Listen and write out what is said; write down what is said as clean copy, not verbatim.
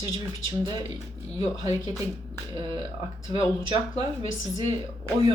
Bir biçimde harekete aktive olacaklar ve sizi o